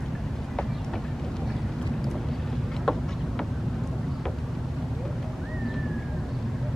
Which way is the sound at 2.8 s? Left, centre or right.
Centre.